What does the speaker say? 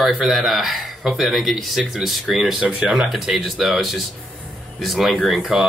Sorry for that, hopefully I didn't get you sick through the screen or some shit. I'm not contagious though, it's just this lingering cough.